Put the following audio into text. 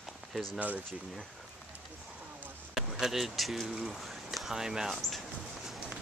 Here's another junior. We're headed to Timeout.